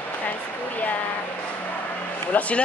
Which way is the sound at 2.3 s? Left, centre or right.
Left.